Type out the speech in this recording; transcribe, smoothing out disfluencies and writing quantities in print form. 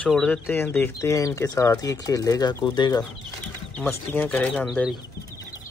छोड़ देते हैं, देखते हैं इनके साथ ये खेलेगा, कूदेगा, मस्तियाँ करेगा अंदर ही।